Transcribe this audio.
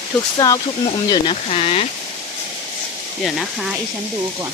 ทุกซอกทุกมุมอยู่นะคะ เดี๋ยวนะคะ อีฉันดูก่อน